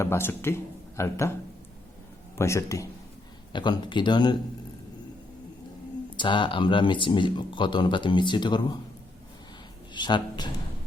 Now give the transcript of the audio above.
62 আর একটা 65। এখন কী ধরনের চা আমরা কত অনুপাতে মিশ্রিত করব? 60।